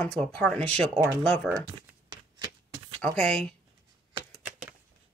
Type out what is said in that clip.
To a partnership or a lover. Okay.